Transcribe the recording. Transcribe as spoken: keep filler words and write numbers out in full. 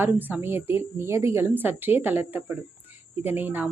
மாறும் சமயத்தில் நியதிகளும் சற்றே தளர்த்தப்படும். இதனை நாம்.